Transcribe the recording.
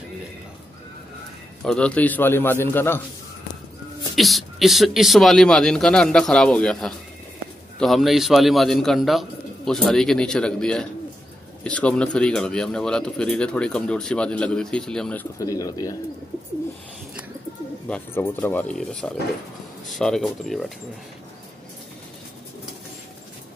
और दोस्तों इस वाली मादिन का ना, इस वाली मादिन का ना अंडा ख़राब हो गया था, तो हमने इस वाली मादिन का अंडा उस हरी के नीचे रख दिया है। इसको हमने फ्री कर दिया, हमने बोला तो फ्री रहे, थोड़ी कमज़ोर सी मादिन लग रही थी इसलिए हमने इसको फ्री कर दिया है। बाकी कबूतर हमारे ये सारे देखो, सारे कबूतर ये बैठे हुए हैं।